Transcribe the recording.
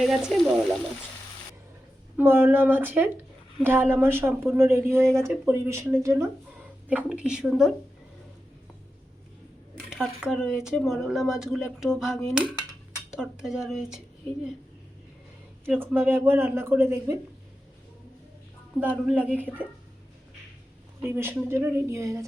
গেছে মরলা মাছ। মরলা মাছের ঝাল আমার সম্পূর্ণ রেডি হয়ে গেছে পরিবেশনের জন্য। দেখুন কি সুন্দর টাটকা রয়েছে মরলা মাছগুলো, একটু ভাঙেনি, তরতাজা রয়েছে। এই যে এরকমভাবে একবার রান্না করে দেখবেন, দারুণ লাগে খেতে। পরিবেশনের জন্য রেডি হয়ে গেছে।